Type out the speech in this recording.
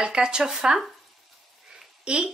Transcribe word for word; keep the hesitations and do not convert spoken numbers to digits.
Alcachofa y